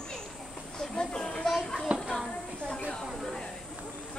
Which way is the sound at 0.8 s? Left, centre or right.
Left.